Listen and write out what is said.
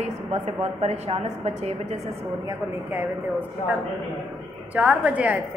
सुबह से बहुत परेशान है। सुबह 6 बजे से सोनिया को लेके आए हुए थे हॉस्पिटल, 4 बजे आए थे।